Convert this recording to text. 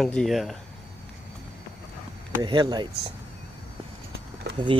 The headlights. The